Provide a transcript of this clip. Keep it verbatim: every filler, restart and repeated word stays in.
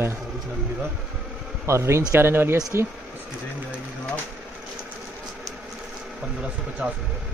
Original mirror. और range क्या रहने वाली है इसकी? इसकी रेंज आएगी जनाब पंद्रह सौ पचास रुपये।